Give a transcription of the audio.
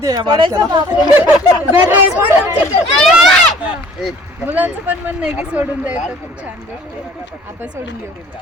सोडायचं का आपण? मुलांचं पण म्हणणं आहे की सोडून द्यायचं, खूप छान गोष्ट आहे, आपण सोडून देऊ.